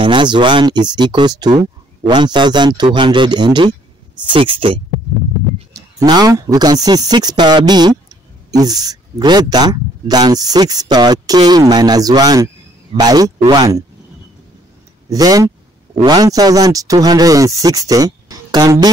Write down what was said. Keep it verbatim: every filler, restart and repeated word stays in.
Minus one is equals to one thousand two hundred sixty. Now we can see six power b is greater than six power k minus one by one. Then one thousand two hundred sixty can be